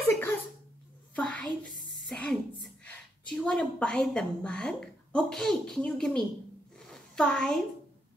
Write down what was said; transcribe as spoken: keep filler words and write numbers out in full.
It costs five cents. Do you want to buy the mug? Okay, can you give me five?